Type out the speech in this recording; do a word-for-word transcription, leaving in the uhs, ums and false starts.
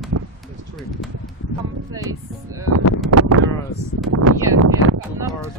The street. Some place. Uh, There are yeah, yeah, but not cars.